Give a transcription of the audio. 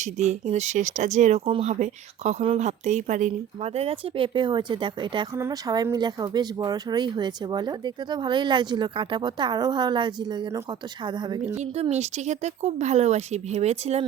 দিয়ে, কিন্তু শেষটা যে এরকম হবে কখনো ভাবতেই পারিনি। আমাদের কাছে পেঁপে হয়েছে, দেখো এটা এখন আমরা সবাই মিলে খাবো, বেশ বড় সড়োই হয়েছে বলো। দেখতে তো ভালোই লাগছিল, কাটা পথে আরো ভালো লাগছিল যেন কত স্বাদ হবে। কিন্তু মিষ্টি খেতে খুব ভালোবাসি, ভেবেছিলাম।